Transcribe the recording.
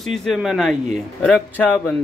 खुशी से मनाइए रक्षाबंधन।